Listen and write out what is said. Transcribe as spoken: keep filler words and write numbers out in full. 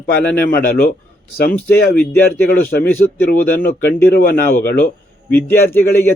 ಪಾಲನೆ ಮಾಡಲು ಸಂಸ್ಥೆಯ ವಿದ್ಯಾರ್ಥಿಗಳು ಶ್ರಮಿಸುತ್ತಿರುವುದನ್ನು ಕಂಡಿರುವ ನಾವುಗಳು ವಿದ್ಯಾರ್ಥಿಗಳಿಗೆ.